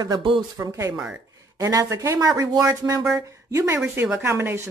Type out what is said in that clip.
The Boost from Kmart. And as a Kmart Rewards member, you may receive a combination